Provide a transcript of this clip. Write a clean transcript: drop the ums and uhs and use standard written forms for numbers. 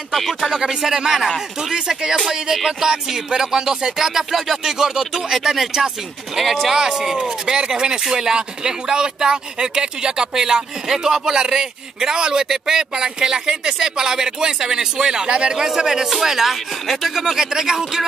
Escucha lo que me dice hermana. Tú dices que yo soy de con taxi, pero cuando se trata de flow yo estoy gordo. Tú estás en el chasis. En el chasis. Verga es Venezuela. De jurado está el Quechu y Acapela. Esto va por la red. Grábalo ETP para que la gente sepa la vergüenza de Venezuela. La vergüenza de Venezuela. Esto es como que traigas un kilo.